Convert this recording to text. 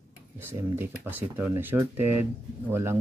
SMD capacitor na shorted, walang